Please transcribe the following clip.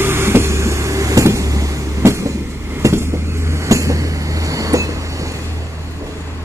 (no speech)